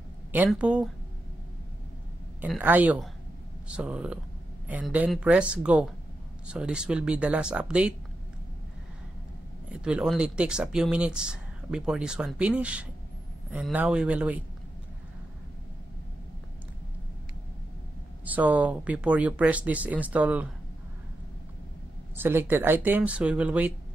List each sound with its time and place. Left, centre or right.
0.3 s speech: centre
2.4 s speech: centre
9.7 s speech: centre
18.2 s speech: centre
22.1 s speech: centre